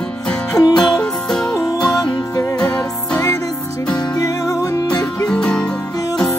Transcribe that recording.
I know it's so unfair to say this to you, and if you don't feel the